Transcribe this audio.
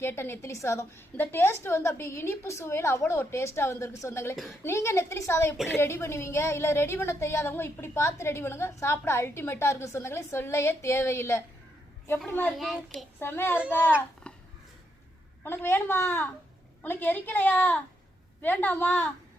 கேட்ட நெத்திலி சாதம். இந்த டேஸ்ட் வந்து அப்படி இனிப்பு சுவையில் அவ்வளோ ஒரு டேஸ்ட்டாக வந்திருக்கு சொந்தங்களே. நீங்கள் நெத்திலி சாதம் எப்படி ரெடி பண்ணுவீங்க? இல்லை ரெடி பண்ண தெரியாதவங்க இப்படி பார்த்து ரெடி பண்ணுங்க, சாப்பிட அல்டிமேட்டாக இருக்கும் சொந்தங்களே, சொல்லவே தேவையில்லை. எப்படிமா இருக்கு? செம்மையா இருக்கா? உனக்கு வேணுமா? உனக்கு எரிக்கலையா? வேண்டாமா?